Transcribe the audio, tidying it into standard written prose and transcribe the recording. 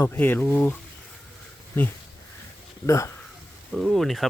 เพ่รู้ นี่ เด้อ โอ้นี่ครับ